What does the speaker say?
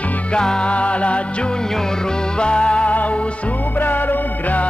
Cala giugnu ruvau supra lu